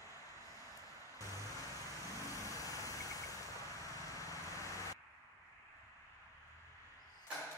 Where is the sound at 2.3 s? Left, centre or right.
Left.